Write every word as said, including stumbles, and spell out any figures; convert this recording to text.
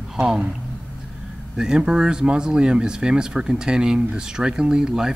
Hong. The emperor's mausoleum is famous for containing the strikingly life.